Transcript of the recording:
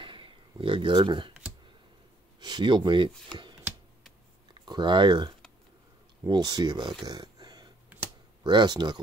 We got Gardner. Shieldmate. Crier. We'll see about that. Brass Knuckles.